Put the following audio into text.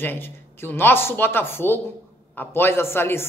Gente, que o nosso Botafogo, após essa lição